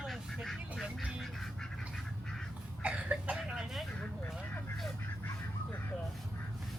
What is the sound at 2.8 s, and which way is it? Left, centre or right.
Cough, centre.